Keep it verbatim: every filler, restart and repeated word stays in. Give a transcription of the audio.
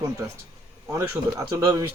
Contrast, অনেক সুন্দর। আঁচলটা হবে।